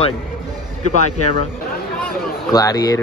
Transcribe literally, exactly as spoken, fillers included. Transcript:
Goodbye, camera. Gladiator.